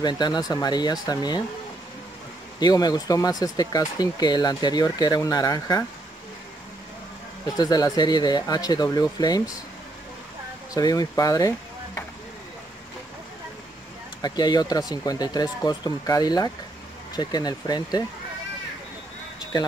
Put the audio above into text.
Ventanas amarillas también. Digo, me gustó más este casting que el anterior, que era un naranja. Este es de la serie de HW Flames. Se ve muy padre. Aquí hay otra 53 Custom Cadillac. Chequen el frente. Chequen la